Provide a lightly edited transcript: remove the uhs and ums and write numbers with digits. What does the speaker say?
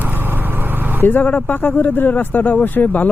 এই জায়গাটা পাকা করে দিলে রাস্তাটা অবশ্যই ভালো।